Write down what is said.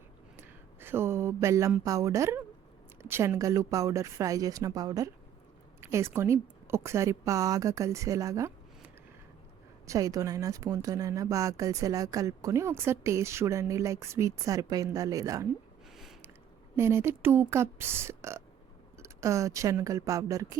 So బెల్లం powder, శనగలు powder, fry చేసిన పౌడర్ వేసుకొని ఒకసారి బాగా కలిసేలాగా చేయితోనైనా స్పూన్తోనైనా బాగా కలిసేలాగా కలుపుకొని ఒకసారి టేస్ట్ చూడండి, లైక్ స్వీట్ సరిపోయిందా లేదా అని. నేనైతే 2 కప్స్ శనగల పౌడర్కి.